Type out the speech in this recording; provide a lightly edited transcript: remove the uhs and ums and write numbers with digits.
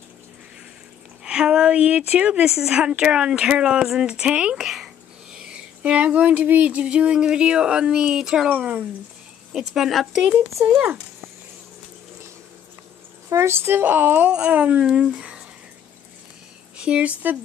Hello YouTube, this is Hunter on Turtles in the Tank, and I'm going to be doing a video on the turtle room. It's been updated, so yeah. First of all, here's the